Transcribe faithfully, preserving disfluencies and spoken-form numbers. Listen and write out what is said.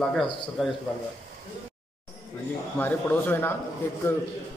के सरकारी अस्पताल का। हाँ जी, हमारे पड़ोस में ना एक।